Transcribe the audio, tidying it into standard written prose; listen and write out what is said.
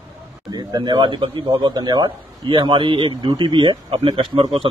धन्यवाद दीपक जी, बहुत बहुत धन्यवाद। ये हमारी एक ड्यूटी भी है अपने कस्टमर को।